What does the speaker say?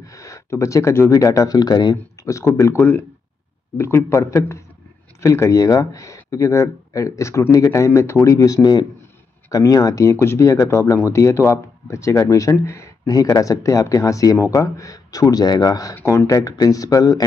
तो बच्चे का जो भी डाटा फिल करें उसको बिल्कुल बिल्कुल परफेक्ट फिल करिएगा, क्योंकि अगर स्क्रूटनी के टाइम में थोड़ी भी उसमें कमियां आती हैं, कुछ भी अगर प्रॉब्लम होती है, तो आप बच्चे का एडमिशन नहीं करा सकते, आपके यहाँ से ये मौका छूट जाएगा। Contact principal.